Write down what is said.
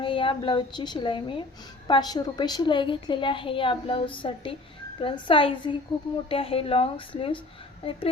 या ब्लाऊजची शिलाई मी 500 रुपये शिलाई घेतलेली आहे या ब्लाऊजसाठी, कारण साईजही खूप मोठी आहे, लाँग स्लीव्स आणि.